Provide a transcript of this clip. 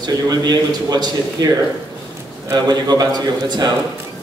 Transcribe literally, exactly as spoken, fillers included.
So you will be able to watch it here uh, when you go back to your hotel.